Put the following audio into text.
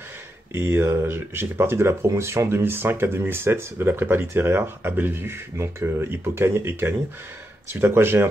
Et j'ai fait partie de la promotion 2005 à 2007 de la prépa littéraire à Bellevue, donc Hypokhâgne et Cagne. Suite à quoi j'ai